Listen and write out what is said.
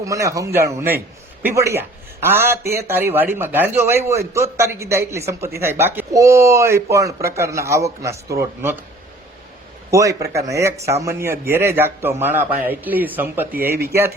મને સમજાણું નહીં. પીપળિયા, આ તે તારી વાડીમાં ગાંજો વાવ્યો હોય ને તો જ તારી કીધા એટલી સંપત્તિ થાય, બાકી કોઈ પણ પ્રકારના આવકના સ્ત્રોત નહોતા. કોઈ પ્રકારના. એક સામાન્ય ગેરેજ આગતો માણા પાસે એટલી સંપત્તિ આવી ક્યાંથી?